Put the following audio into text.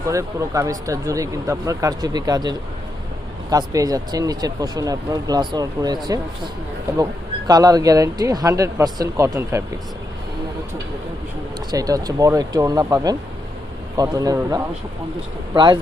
করে পুরো কামিজটা জুড়ে কিন্তু আপনার কারচুপি কাজের কাজ পেয়ে যাচ্ছেন। নিচের পোর্শনে আপনার গ্লাস ওয়ার্ক রয়েছে এবং colour guarantee 100% cotton fabrics. আচ্ছা, এটা হচ্ছে বড় একটি ওড়না পাবেন, কটনের ওড়না। প্রাইস।